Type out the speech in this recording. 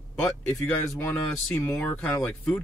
But if you guys want to see more kind of like food